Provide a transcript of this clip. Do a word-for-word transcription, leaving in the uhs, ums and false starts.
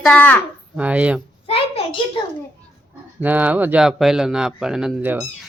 હા, એમ. સાહેબે કીધું. ના હો, જા પહેલા ના પાડે, નથી દેવા.